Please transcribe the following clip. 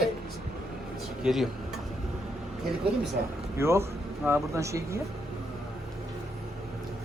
Geliyor. Terlik vereyim mi sana? Yok. Ha, buradan şey giyer.